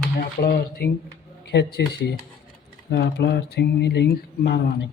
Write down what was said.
આપણે અર્થિંગ ખેંચીએ છીએ, તો આપણે અર્થિંગની લિંક મારવાની.